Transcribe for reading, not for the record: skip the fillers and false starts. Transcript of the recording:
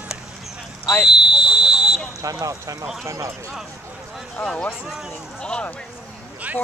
Time out, time out, time out. Oh, what's his name? Oh.